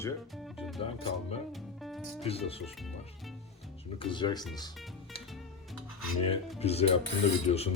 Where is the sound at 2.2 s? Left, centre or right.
Centre.